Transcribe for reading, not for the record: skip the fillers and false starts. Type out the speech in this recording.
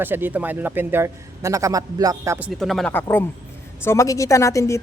Siya dito, mga idol, na fender na naka matte black, tapos dito naman naka chrome. So makikita natin dito.